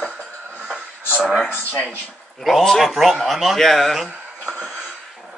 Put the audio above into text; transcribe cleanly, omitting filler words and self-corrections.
Sorry. Change. Oh, I brought my mic. Yeah.